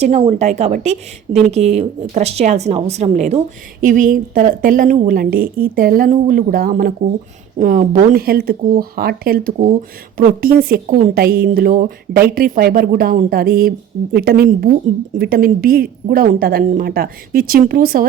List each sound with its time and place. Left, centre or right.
0.0 s a woman's voice: right